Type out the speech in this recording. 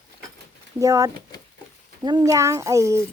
หยอดน้ำยางไอ้